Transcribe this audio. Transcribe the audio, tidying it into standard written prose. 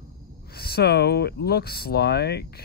So it looks like